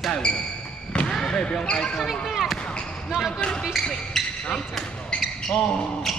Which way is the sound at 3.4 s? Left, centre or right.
Left.